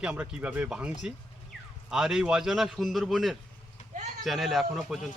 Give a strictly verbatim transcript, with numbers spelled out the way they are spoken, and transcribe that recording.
আমরা কিভাবে ভাঙছি। আর এই অজানা সুন্দরবনের চ্যানেল এখনও পর্যন্ত।